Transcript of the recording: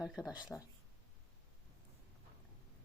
Arkadaşlar.